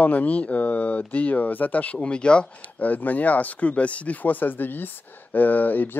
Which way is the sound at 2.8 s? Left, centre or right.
Left.